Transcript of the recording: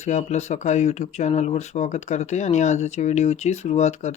आपलं सखा यूट्यूब चॅनलवर स्वागत करते आणि आजच्या व्हिडिओची सुरुवात करते.